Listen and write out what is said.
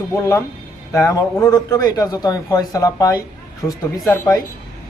বললাম। তাই আমার অনুরোধ হবে এটা যত আমি ফয়সালা পাই, সুস্থ বিচার পাই।